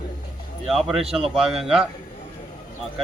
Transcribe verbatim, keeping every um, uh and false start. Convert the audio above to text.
ఈ ఆపరేషన్లో భాగంగా మా.